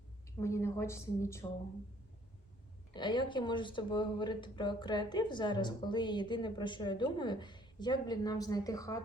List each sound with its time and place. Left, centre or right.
0.3 s a woman's voice: centre
2.9 s a woman's voice: centre